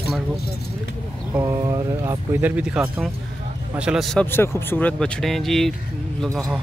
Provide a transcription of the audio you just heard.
को। और आपको इधर भी दिखाता हूँ, माशाल्लाह सबसे खूबसूरत बछड़े हैं जी।